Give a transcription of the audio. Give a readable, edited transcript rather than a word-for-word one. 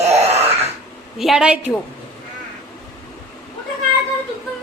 येडाय त्यो. कुठं काय करतो?